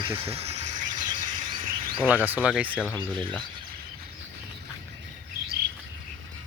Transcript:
এসেছে। কলা গাছও লাগাইছি আলহামদুলিল্লাহ।